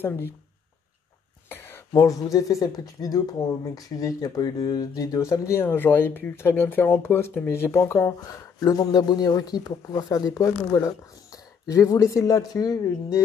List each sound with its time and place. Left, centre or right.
0.0 s speech: left
1.5 s a sound: left
1.9 s speech: left
5.6 s speech: left